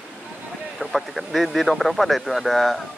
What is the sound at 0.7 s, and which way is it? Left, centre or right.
Speech, centre.